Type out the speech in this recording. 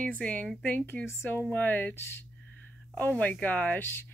Amazing. Thank you so much. Oh my gosh.